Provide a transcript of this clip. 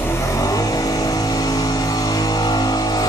(no speech)